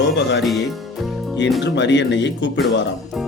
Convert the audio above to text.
பரோபகாரியே என்று மரியன்னையை கூப்பிடுவாராம்.